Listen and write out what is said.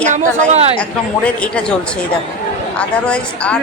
একটা লাইট একদম মোড়ের এটা জ্বলছে, এই দেখো। আদারওয়াইজ আর।